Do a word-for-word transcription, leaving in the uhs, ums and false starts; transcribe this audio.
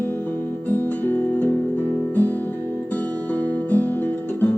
(no speech)